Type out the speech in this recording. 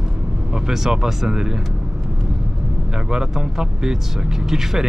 Olha o pessoal passando ali. E agora tá um tapete isso aqui. Que diferente.